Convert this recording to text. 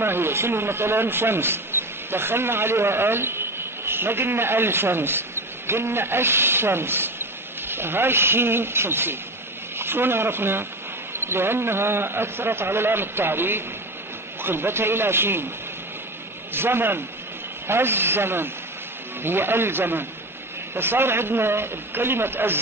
هي. شنو مثلا شمس، دخلنا عليها ال، ما قلنا الشمس، قلنا الشمس. هاي الشين شمسية. شلون عرفنا؟ لأنها أثرت على لام التعريف وقلبتها إلى شين. زمن، الزمن هي الزمن، فصار عندنا كلمة.